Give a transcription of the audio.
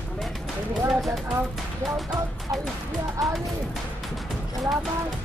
Alicia, shout out. Shout out, Alicia Ali. Salamat.